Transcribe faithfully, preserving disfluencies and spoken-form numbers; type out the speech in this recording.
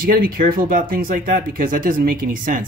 You gotta be careful about things like that because that doesn't make any sense.